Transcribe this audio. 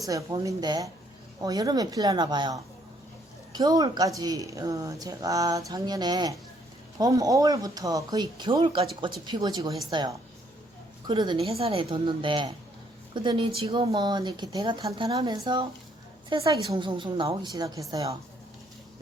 봄인데 여름에 필라나 봐요. 겨울까지 제가 작년에 봄 5월부터 거의 겨울까지 꽃이 피고 지고 했어요. 그러더니 해살에 뒀는데 그러더니 지금은 이렇게 대가 탄탄하면서 새싹이 송송송 나오기 시작했어요.